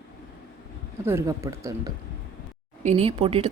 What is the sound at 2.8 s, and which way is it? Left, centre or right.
Speech, right.